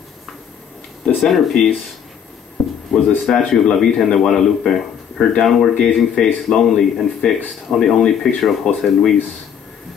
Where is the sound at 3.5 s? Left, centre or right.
Centre.